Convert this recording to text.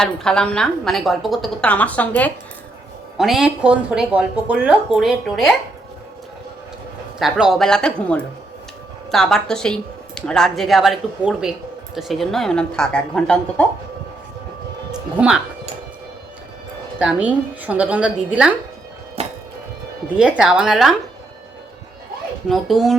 আর উঠালাম না, মানে গল্প করতে করতে আমার সঙ্গে অনেকক্ষণ ধরে গল্প করলো, করে টোরে তারপরে অবেলাতে ঘুমোলো। তো আবার তো সেই রাত জেগে আবার একটু পড়বে, তো সেই জন্য আমি বললাম থাক 1 ঘন্টা অন্তত ঘুমাক। তা আমি সন্ধ্যা টন্ধা দিয়ে দিলাম, দিয়ে চা বানালাম নতুন।